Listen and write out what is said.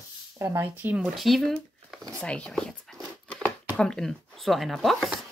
Oder maritimen Motiven. Das zeige ich euch jetzt mal. Kommt in so einer Box.